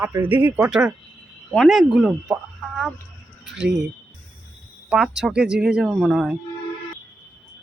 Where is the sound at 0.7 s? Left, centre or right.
Centre.